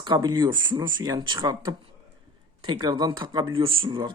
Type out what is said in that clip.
Sıkabiliyorsunuz. Yani çıkartıp tekrardan takabiliyorsunuz.